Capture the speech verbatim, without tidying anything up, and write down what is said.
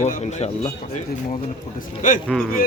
ইনশাআল্লাহ। হুম।